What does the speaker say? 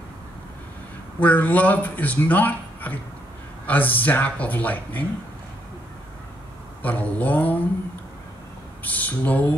Where love is not a zap of lightning, but a long, slow